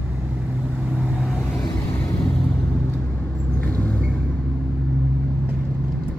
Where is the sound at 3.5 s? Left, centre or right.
Left.